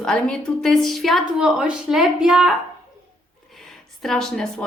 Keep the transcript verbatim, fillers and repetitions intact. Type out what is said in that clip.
Ale mnie tutaj światło oślepia. Straszne słońce.